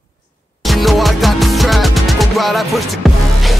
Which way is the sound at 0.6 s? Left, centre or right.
Centre.